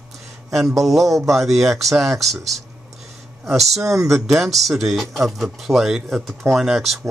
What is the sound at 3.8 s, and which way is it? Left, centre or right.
Speech, right.